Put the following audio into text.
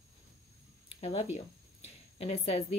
I love you. And it says,